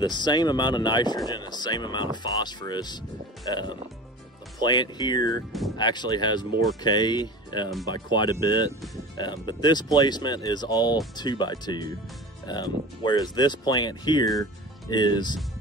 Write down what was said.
The same amount of nitrogen, the same amount of phosphorus. The plant here actually has more K by quite a bit, but this placement is all 2x2, whereas this plant here is